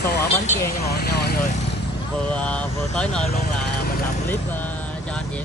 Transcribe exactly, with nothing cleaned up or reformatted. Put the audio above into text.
Show ở Bến Tre nha mọi, nha mọi người. Vừa vừa tới nơi luôn là mình làm clip uh, cho anh chị.